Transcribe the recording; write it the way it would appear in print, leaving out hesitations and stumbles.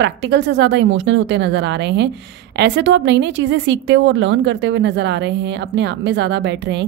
Practical से ज़्यादा emotional होते नजर आ रहे हैं। ऐसे तो आप नई नई चीज़ें सीखते हो और लर्न करते हुए नजर आ रहे हैं, अपने आप में ज़्यादा बैठ रहे हैं।